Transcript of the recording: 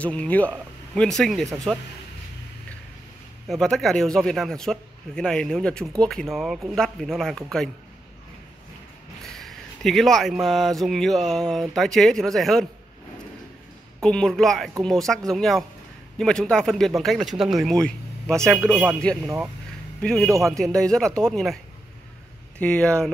Dùng nhựa nguyên sinh để sản xuất. Và tất cả đều do Việt Nam sản xuất. Cái này nếu nhập Trung Quốc thì nó cũng đắt vì nó là hàng cồng kềnh. Thì cái loại mà dùng nhựa tái chế thì nó rẻ hơn. Cùng một loại, cùng màu sắc giống nhau. Nhưng mà chúng ta phân biệt bằng cách là chúng ta ngửi mùi và xem cái độ hoàn thiện của nó. Ví dụ như độ hoàn thiện đây rất là tốt như này. Thì nó